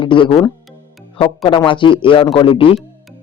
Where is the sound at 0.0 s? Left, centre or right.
Left.